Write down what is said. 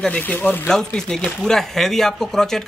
देखिए और blouse piece देखिए, पूरा हैवी आपको क्रोचेट।